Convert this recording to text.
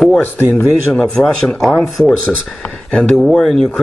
Course, the invasion of Russian armed forces and the war in Ukraine.